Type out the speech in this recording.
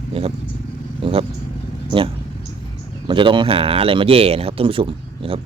นี่ครับ นี่ครับ เนี่ย มันจะต้องหาอะไรมาแย่นะครับท่านผู้ชมนะครับ